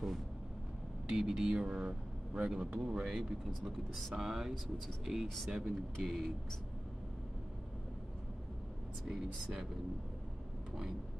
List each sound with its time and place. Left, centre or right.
1.0 s speech: centre
4.1 s speech: centre
9.0 s speech: centre